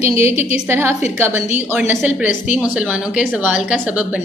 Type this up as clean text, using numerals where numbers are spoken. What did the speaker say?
कि किस तरह फ़िरका बंदी और नस्ल परस्ती मुसलमानों के ज़वाल का सबब बन।